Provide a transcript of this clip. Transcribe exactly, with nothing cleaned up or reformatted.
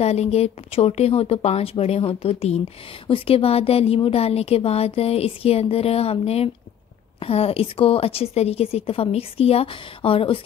डालेंगे, छोटे हों तो पाँच, बड़े हों तो तीन। उसके बाद लीमू डालने के बाद इसके अंदर हमने इसको अच्छे तरीके से एक दफ़ा मिक्स किया और उस।